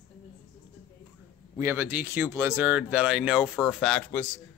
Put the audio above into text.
We have a DQ Blizzard that I know for a fact was